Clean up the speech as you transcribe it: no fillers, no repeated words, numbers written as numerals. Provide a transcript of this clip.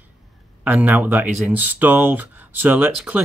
And now that is installed. So let's click